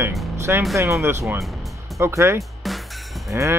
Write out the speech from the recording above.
Same thing on this one. Okay. And